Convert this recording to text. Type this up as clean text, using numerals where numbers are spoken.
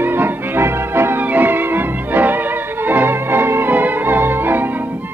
(no speech)